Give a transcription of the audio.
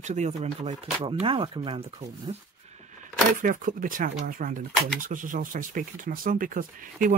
To the other envelope as well. Now I can round the corners. Hopefully I've cut the bit out while I was rounding the corners, because I was also speaking to my son because he